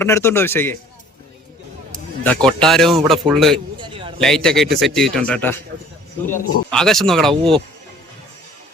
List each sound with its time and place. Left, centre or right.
0.0 s a man's voice: centre
2.2 s a man's voice: centre
3.8 s a sound: centre
4.2 s a man's voice: centre